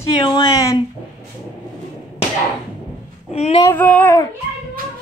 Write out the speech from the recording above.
You win. Never.